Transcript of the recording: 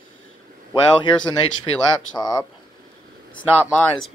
Well, here's an HP laptop. It's not mine, it's